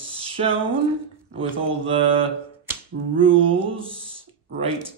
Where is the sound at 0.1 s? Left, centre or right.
Centre.